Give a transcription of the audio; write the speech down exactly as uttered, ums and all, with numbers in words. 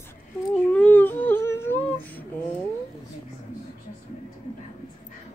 Make some adjustment to the balance of power.